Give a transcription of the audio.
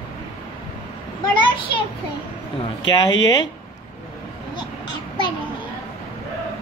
बड़ा शेप है। हाँ, क्या है ये? ये एप्पल है।